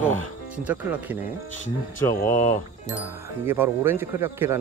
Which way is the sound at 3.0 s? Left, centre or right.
Centre.